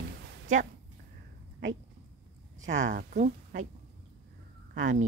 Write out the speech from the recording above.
ちゃん。はい。シャーくん。はい。かみ。